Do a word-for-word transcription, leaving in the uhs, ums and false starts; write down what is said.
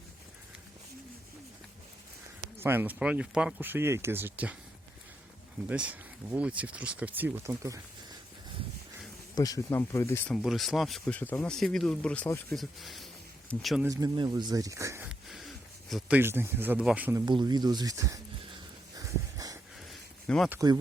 Знаю, насправді в парку ще є якесь життя. Десь вулиці в Трускавці, от там пишуть нам пройдись там Бориславською, що там. У нас є відео з Бориславської, нічого не змінилось за рік. За тиждень, за два, що не було відео звідти. Нема такої.